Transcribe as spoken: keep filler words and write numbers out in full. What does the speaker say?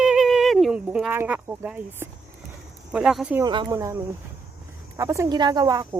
Yung bunganga ko, guys. Wala kasi yung amo namin. Tapos ang ginagawa ko,